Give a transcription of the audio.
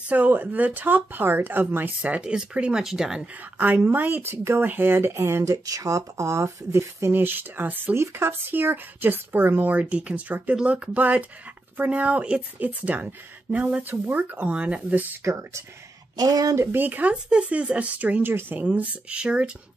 So the top part of my set is pretty much done. I might go ahead and chop off the finished sleeve cuffs here just for a more deconstructed look, but for now it's done. Now let's work on the skirt. And because this is a Stranger Things shirt,